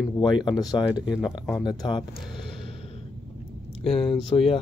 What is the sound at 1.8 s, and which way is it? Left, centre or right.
Speech, left.